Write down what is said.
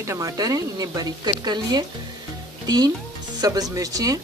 टमाटर हैं, इन्हें बारीक कट कर लिए। 3 सब्ज़ मिर्चें हैं।